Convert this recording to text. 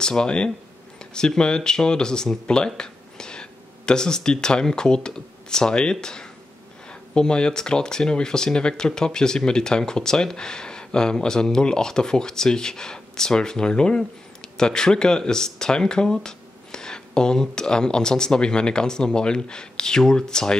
2 sieht man jetzt schon, das ist ein Black. Das ist die Timecode-Zeit, wo man jetzt gerade gesehen hat, wo ich versehentlich weggedrückt habe. Hier sieht man die Timecode-Zeit, also 058 1200. Der Trigger ist Timecode und ansonsten habe ich meine ganz normalen Cue-Zeiten.